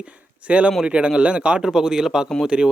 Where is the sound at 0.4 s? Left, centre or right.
Right.